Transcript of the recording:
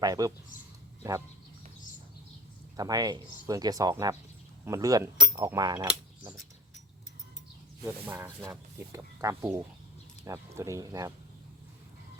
ไปปุ๊บ นะครับ ทำให้เฟืองเกียร์สองนะครับ มันเลื่อนออกมานะครับ เลื่อนออกมานะครับ ติดกับก้ามปู นะครับตัวนี้นะครับ